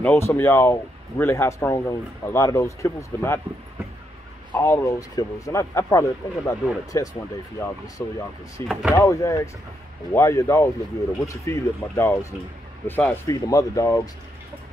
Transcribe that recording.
Know some of y'all really high strung on a lot of those kibbles, but not all of those kibbles. And I probably think about doing a test one day for y'all just so y'all can see. Because I always ask why your dogs look good or what you feed my dogs. And besides feeding them other dogs,